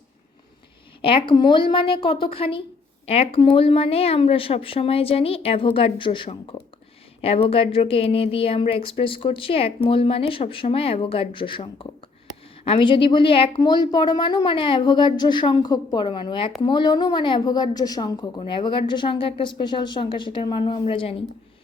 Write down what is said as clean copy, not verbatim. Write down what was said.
এক মোল মানে কতখানি? এক মোল মানে আমরা সবসময় জানি অ্যাভোগাড্রো সংখ্যক। অ্যাভোগাড্রোকে এনে দিয়ে আমরা এক্সপ্রেস করছি। এক মোল মানে সবসময় অ্যাভোগাড্রো সংখ্যক। আমি যদি বলি এক মোল পরমাণু মানে অ্যাভোগাড্রো সংখ্যক পরমাণু, এক মোল অণু মানে অ্যাভোগাড্রো সংখ্যক অণু। অ্যাভোগাড্রো সংখ্যা একটা স্পেশাল সংখ্যা, সেটার মানও আমরা জানি।